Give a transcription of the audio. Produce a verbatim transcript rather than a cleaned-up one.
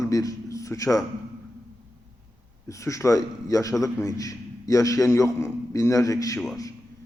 Bir suça, suçla yaşadık mı hiç? Yaşayan yok mu? Binlerce kişi var.